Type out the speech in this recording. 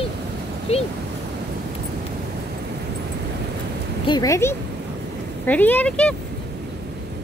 Treat. Okay, ready? Ready, Atticus?